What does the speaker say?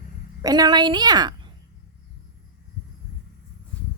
เป็นอะไรเนี่ย